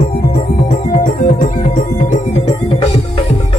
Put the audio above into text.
(no speech)